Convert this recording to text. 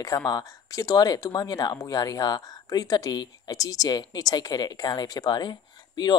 အခန်းမှာဖြစ်သွားတဲ့သူမမျက်နှာအမူအရာတွေဟာပရိသတ်တွေအကြီးကျယ်နှစ်ချိုက်ခဲ့တဲ့အခန်းလည်းဖြစ်ပါတယ်။ပြီးတော့